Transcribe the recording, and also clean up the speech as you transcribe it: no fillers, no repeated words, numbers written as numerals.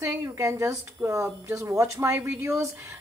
You can just watch my videos.